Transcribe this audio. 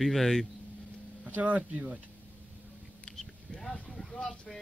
Zpívej. A co mám zpívat?